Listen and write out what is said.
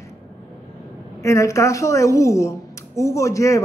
En el caso de Hugo, Hugo lleva